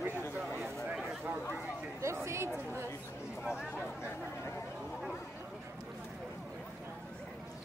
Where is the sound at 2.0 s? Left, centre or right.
Right.